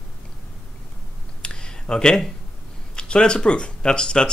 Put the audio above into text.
Okay, so that's the proof. That's